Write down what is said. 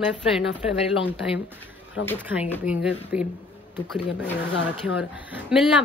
My friend after very long time. थोड़ा कुछ खाएंगे पियेंगे, पेट दुख रही है, पैर आ रखे हैं और मिलना।